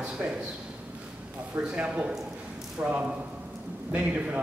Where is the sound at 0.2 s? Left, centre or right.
Right.